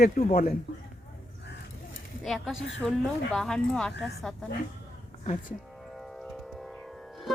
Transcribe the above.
একটু বলেন। 8116522857। আচ্ছা।